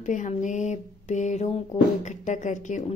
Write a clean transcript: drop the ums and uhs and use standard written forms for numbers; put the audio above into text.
पे हमने पेड़ों को इकट्ठा करके।